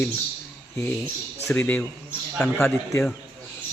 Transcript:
हे श्रीदेव कनकादित्य.